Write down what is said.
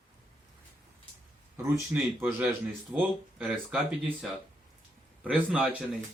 Ручний пожежний ствол РСК-50 призначений.